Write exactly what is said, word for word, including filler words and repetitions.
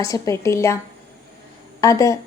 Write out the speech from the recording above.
അവകാശപ്പെട്ടില്ല. അത്.